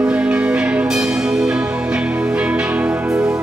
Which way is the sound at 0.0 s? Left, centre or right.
Centre.